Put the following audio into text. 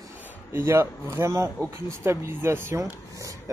Il n'y a vraiment aucune stabilisation.